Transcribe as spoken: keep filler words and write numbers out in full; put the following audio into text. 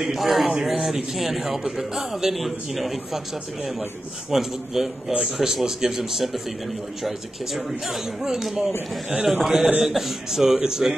Oh, Red, he can't help it, but oh, then he, you know, he fucks up again. Like once the uh, Chrysalis gives him sympathy, then he like tries to kiss her. No, you ruined the moment. I don't get it. So it's a,